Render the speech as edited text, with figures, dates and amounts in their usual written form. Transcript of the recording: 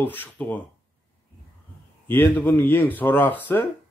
Болып шықты ғой. Енді бұның ең сорақысы.